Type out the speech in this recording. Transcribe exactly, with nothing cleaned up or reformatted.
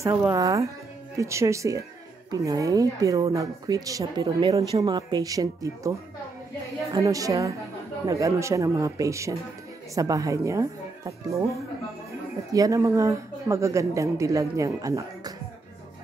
Asawa, teacher si Pinay, pero nag-quit siya, pero meron siyang mga patient dito. Ano siya, nag-ano siya ng mga patient sa bahay niya, tatlo. At yan ang mga magagandang dilag niyang anak.